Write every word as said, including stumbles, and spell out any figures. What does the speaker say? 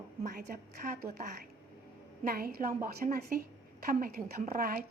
หมายจะฆ่าตัวตาย ไหนลองบอกฉันมาสิทำไมถึงทำร้าย